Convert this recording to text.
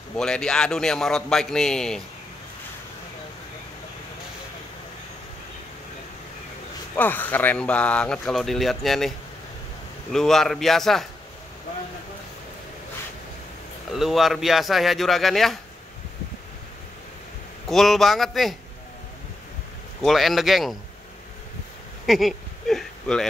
Boleh diadu nih sama road bike nih. Wah, keren banget kalau dilihatnya nih. Luar biasa. Luar biasa ya juragan ya. Cool banget nih. Cool and the gang. Cool.